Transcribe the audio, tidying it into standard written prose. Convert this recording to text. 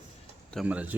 તમારે.